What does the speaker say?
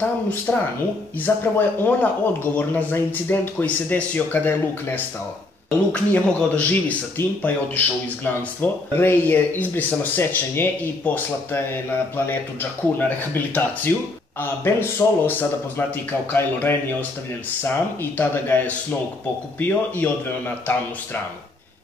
Tamnu stranu i zapravo je ona odgovorna za incident koji se desio kada je Luke nestao. Luke nije mogao da živi sa tim, pa je otišao u izgnanstvo. Rey je izbrisano sećanje i poslata je na planetu Jakku na rehabilitaciju. A Ben Solo, sada poznatiji kao Kylo Ren, je ostavljen sam i tada ga je Snoke pokupio i odveo na tamnu stranu.